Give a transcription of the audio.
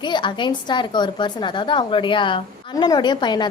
அகைன்ஸ்டா இருக்க ஒரு பர்சன், அதாவது அவங்களுடைய அண்ணனுடைய பையன்.